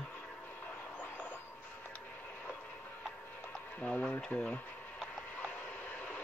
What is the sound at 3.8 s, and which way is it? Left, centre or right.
Speech, left.